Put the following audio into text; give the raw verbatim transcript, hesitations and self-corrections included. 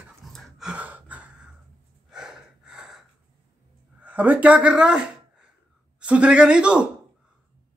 अबे क्या कर रहा है, सुधरेगा नहीं तू?